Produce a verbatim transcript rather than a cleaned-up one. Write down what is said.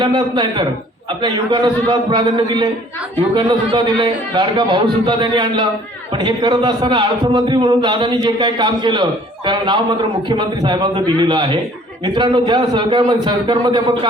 महिलांनाच नाही तर आपल्या युवकांना सुद्धा प्राधान्य दिले, युवकांना सुद्धा दिले, लाडका भाऊ सुद्धा त्यांनी आणला. पण हे करत असताना अर्थमंत्री म्हणून दादांनी जे काय काम केलं, त्याला नाव मात्र मुख्यमंत्री साहेबांचं दिलेलं आहे. मित्रांनो, ज्या सरकारमध्ये सरकारमध्ये आपण काम.